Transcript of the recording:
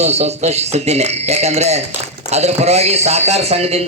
ಸಂತೋಷ ಸುದ್ದಿನೇ. ಯಾಕಂದ್ರೆ ಅದ್ರ ಪರವಾಗಿ ಸಹಕಾರ ಸಂಘದಿಂದ.